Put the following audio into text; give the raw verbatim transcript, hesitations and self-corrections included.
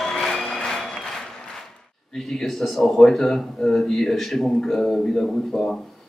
Wichtig ist, dass auch heute äh, die Stimmung äh, wieder gut war.